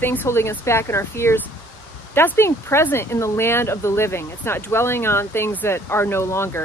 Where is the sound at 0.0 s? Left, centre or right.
Centre.